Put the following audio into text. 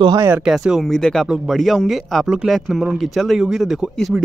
तो हाँ यार, कैसे उम्मीद है कि आप लोग बढ़िया होंगे, आप लोग की लाइफ नंबर 1 की चल रही होगी। तो देखो इस वीडियो।